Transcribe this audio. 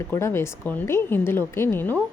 కూడా వేసుకోండి. ఇందులోకి నేను